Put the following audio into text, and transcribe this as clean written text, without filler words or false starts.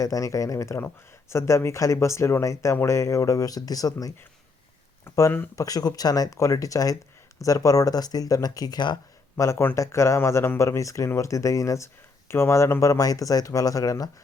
आहेत आणि काही नाही मित्रांनो. सध्या मी खाली बसलेलो नाही, त्यामुळे एवढं व्यवस्थित दिसत नाही, पण पक्षी खूप छान आहेत, क्वालिटीचे आहेत. जर परवडत असतील तर नक्की घ्या, मला कॉन्टॅक्ट करा. माझा नंबर मी स्क्रीनवरती देईनच किंवा माझा नंबर माहीतच आहे तुम्हाला सगळ्यांना.